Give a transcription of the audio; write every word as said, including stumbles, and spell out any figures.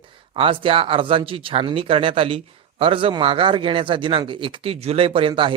आज त्या अर्जांची छाननी करण्यात आली. अर्ज माघार घेण्याचा दिनांक एकतीस जुलैपर्यंत आहे.